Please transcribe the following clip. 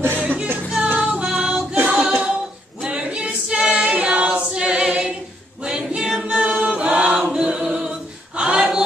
Where you go, I'll go. Where you stay, I'll stay. When you move, I'll move. I will.